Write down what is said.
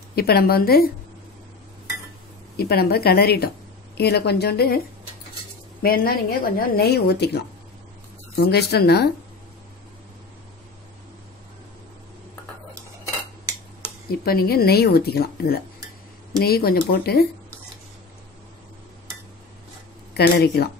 இப்போ நம்ம கிளறிட்டோம். இதில் கொஞ்சோண்டு வேணும்னா நீங்கள் கொஞ்சம் நெய் ஊற்றிக்கலாம், உங்கள் இஷ்டம்தான். இப்போ நீங்கள் நெய் ஊற்றிக்கலாம். இதில் நெய் கொஞ்சம் போட்டு கிளறிக்கலாம்.